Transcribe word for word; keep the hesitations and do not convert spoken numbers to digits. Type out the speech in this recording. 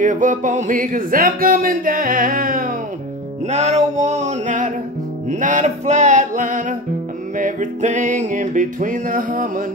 Give up on me, 'cause I'm coming down. Not a one-nighter, not a flatliner. I'm everything in between the hum.